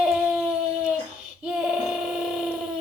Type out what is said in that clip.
Yay!